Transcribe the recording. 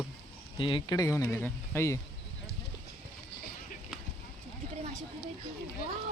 हे इकडे घेऊन येते काय आई. तिकडे मासे खूप आहेत.